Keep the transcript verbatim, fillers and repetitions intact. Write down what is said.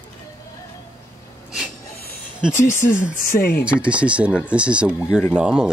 This is insane. Dude, this is an this is a weird anomaly.